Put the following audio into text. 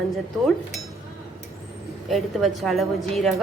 மஞ்சத்தூள், எடுத்து வச்ச அளவு ஜீரகம்.